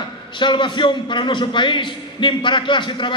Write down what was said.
Salvación para o noso país, nin para a clase traballadora.